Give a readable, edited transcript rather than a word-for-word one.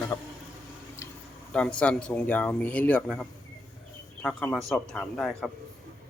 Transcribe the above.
นะครับ ด้ามสั้นทรงยาวมีให้เลือกนะครับ ทักเข้ามาสอบถามได้ครับ